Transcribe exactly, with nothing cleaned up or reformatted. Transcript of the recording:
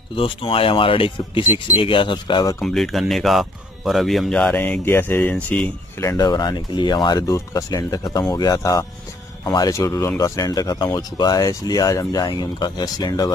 तो दोस्तों आज हमारा day fifty six एक हज़ार सब्सक्राइबर कंप्लीट करने का, और अभी हम जा रहे हैं gas agency cylinder बनाने के लिए। हमारे दोस्त का सिलेंडर ख़त्म हो गया था, हमारे छोटू डॉन का सिलेंडर ख़त्म हो चुका है, इसलिए आज हम जाएंगे उनका गैस सिलेंडर।